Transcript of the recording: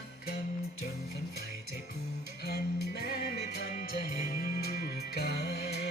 กันจนฝันใฝ่ใจผูกพันแม้ไม่ทันจะเห็นรูปกาย